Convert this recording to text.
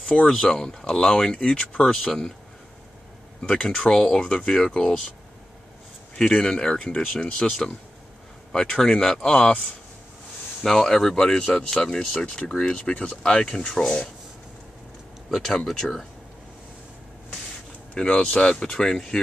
4-zone, allowing each person the control over the vehicle's heating and air conditioning system. By turning that off, now everybody's at 76 degrees because I control the temperature. You notice that between here